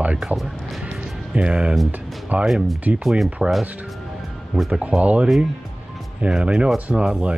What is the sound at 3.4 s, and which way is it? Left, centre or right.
Speech, centre.